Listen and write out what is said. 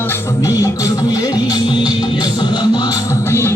నీ కొడుకు ఏడి? యశోదమ్మ నీ.